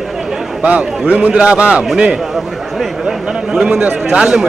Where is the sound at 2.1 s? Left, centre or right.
Centre.